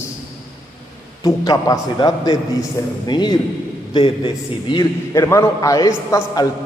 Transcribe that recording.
Tu capacidad de discernir, de decidir. Hermano, a estas alturas.